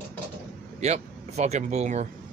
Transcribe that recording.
Yep, fucking boomer.